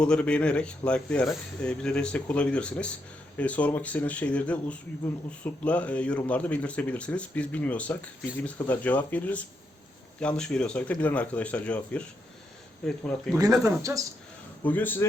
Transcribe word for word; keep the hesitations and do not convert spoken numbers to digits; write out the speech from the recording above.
Videoları beğenerek, likelayarak e, bize destek olabilirsiniz. E, sormak istediğiniz şeyleri de uygun üslupla e, yorumlarda belirtebilirsiniz. Biz bilmiyorsak bildiğimiz kadar cevap veririz. Yanlış veriyorsak da bilen arkadaşlar cevap verir. Evet Murat Bey. Bugün ne tanıtacağız? Bugün size